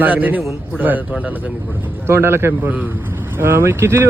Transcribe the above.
जाते निघून पुढं तोंडाला कमी पडतो. तोंडाला कमी पडतो. म्हणजे किती दिवस?